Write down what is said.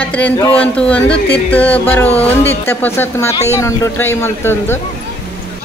ಜಾತ್ರೆ ತೂವೊಂದು ತೂವೊಂದು ತಿರ್ತು ಬರೋಂದಿತ್ತ ಪೊಸತ್ ಮಾತ ಏನುಂಡು ಟ್ರೈ ಮಲ್ತೊಂದು.